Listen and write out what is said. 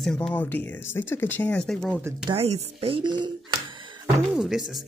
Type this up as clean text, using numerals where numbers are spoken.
Involved is. They took a chance. They rolled the dice, baby. Ooh, this is